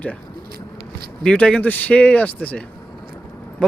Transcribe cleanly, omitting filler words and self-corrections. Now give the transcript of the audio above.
ভিউটা কিন্তু সেই আসতেছে।